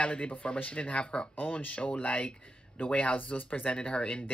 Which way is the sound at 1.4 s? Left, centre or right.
Left.